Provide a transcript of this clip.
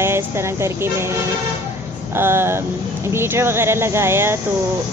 इस तरह करके मैंने ग्लिटर वगैरह लगाया। तो।